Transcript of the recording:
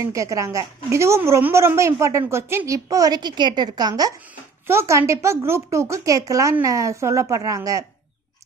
கேட்குறாங்க. இதுவும் ரொம்ப ரொம்ப இம்பார்ட்டன்ட் கொஸ்டின், இப்போ வரைக்கும் கேட்டிருக்காங்க. ஸோ கண்டிப்பாக குரூப் 2க்கு கேட்கலான்னு சொல்லப்படுறாங்க.